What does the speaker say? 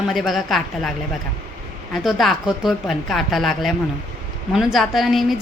मध्ये बघा काटा लागलाय बघा, आणि तो दाखवतोय पण काटा लागलाय म्हणून. म्हणून जाताना नेहमी.